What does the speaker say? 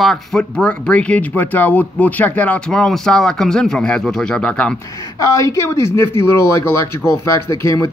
Foot breakage, but we'll check that out tomorrow when Psylocke comes in from HasbroToyShop.com. He came with these nifty little like electrical effects that came with